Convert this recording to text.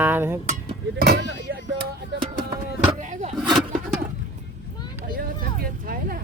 นะครับ Ya ada gerak agak. Ya ทะเบียนไทยlah.